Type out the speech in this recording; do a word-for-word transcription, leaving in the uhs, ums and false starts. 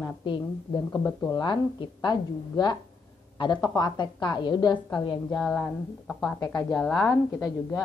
Nothing. Dan kebetulan kita juga ada toko A T K, ya udah sekalian jalan toko A T K jalan, kita juga.